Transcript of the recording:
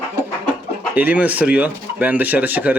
Elimi ısırıyor. Ben dışarı çıkarım.